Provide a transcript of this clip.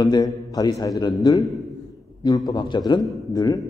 그런데 바리사이들은 늘, 율법학자들은 늘